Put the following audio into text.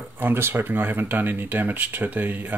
I'm just hoping I haven't done any damage to the